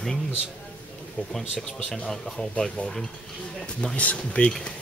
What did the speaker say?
Nings, 4.6% alcohol by volume. Nice big